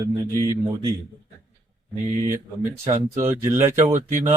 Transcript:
नरेंद्रजी मोदी आणि अमित शहांचं जिल्ह्याच्या वतीनं.